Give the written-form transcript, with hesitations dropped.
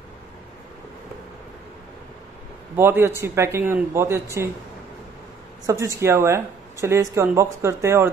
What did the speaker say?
बहुत ही अच्छी पैकिंग, बहुत ही अच्छी सब चीज़ किया हुआ है। चलिए इसके अनबॉक्स करते हैं और।